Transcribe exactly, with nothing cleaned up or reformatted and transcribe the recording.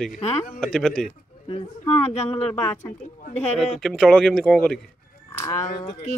ହଁ। ହାତୀ ଫାତି? ହଁ, ଜଙ୍ଗଲରେ ବା ଅଛନ୍ତି ଢେର। କେମିତି ଚଳ, କେମିତି କ'ଣ କରିକି? ଆଉ କି।